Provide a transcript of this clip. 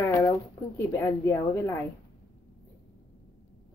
เราเพิ่งกินไปอันเดียวไม่เป็นไร